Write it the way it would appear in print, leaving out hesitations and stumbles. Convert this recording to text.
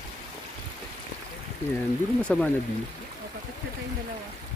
Yan, di na masama na view. O, papicture tayong dalawa.